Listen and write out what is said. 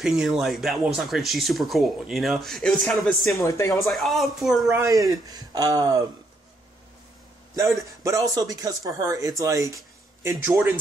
Opinion, like, Batwoman's not crazy, she's super cool, you know? It was kind of a similar thing. I was like, oh, poor Ryan. But also because for her, it's like, in Jordan's